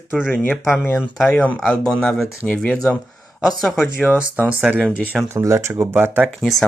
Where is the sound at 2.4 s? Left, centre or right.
Left.